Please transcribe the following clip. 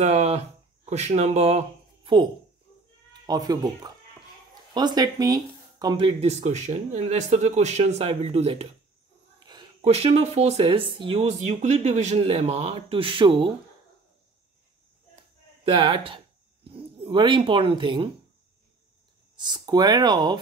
Question number 4 of your book. First, let me complete this question and rest of the questions I will do later. Question number 4 says, use Euclid division lemma to show that, very important thing, square of